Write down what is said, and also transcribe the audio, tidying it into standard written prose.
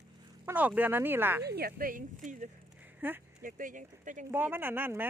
มันออกเดือนนั้นนี่ล่ะ อยากได้ยังซี่เลย ฮะ อยากได้ยังแต่ยัง บอมันอันนั้นแหม